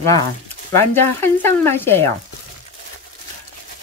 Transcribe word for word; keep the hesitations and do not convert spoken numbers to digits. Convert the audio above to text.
와, 완전 한상 맛이에요.